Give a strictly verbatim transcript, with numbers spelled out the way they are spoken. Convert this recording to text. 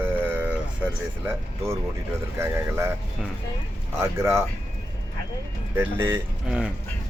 சர்வீஸில் டூர் கூட்டிகிட்டு வந்திருக்காங்க எங்களை. ம். ஆக்ரா, டெல்லி. ம்.